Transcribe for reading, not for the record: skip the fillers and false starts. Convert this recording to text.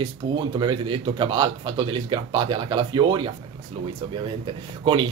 Spunto, mi avete detto Cabal ha fatto delle sgrappate alla Calafiori, a Douglas Luiz ovviamente, con il